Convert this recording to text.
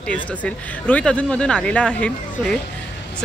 Taste असेल. रोहित अधूनमधून आलेला आहे. सो.